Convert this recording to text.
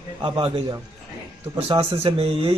आप आगे जाओ। तो प्रशासन से मैं यही।